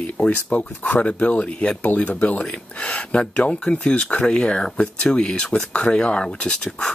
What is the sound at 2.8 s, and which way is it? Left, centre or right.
Speech, left.